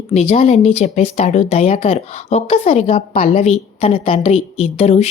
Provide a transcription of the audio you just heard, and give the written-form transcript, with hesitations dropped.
నిజాలన్నీ చెప్పేస్తాడు దయాకర్. ఒక్కసారిగా పల్లవి తన తండ్రి ఇద్దరూ.